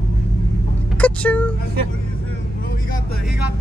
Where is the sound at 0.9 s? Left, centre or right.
Centre.